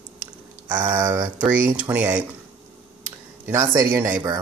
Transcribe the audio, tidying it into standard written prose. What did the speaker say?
3:28. Do not say to your neighbor,